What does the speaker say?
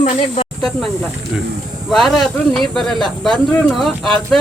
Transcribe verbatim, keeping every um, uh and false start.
ಮನೆಗೆ ಬರ್ತದ ಮಂಗ್ಲ ವಾರ ಆದ್ರೂ ನೀರ್ ಬರಲ್ಲ. ಬಂದ್ರೂ ಅರ್ಧ.